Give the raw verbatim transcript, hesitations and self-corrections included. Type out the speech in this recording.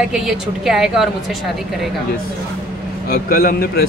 कि ये छुट के आएगा और मुझसे शादी करेगा। यस, कल हमने प्रेस।